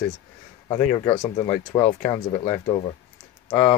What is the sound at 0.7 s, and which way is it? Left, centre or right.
Speech, left.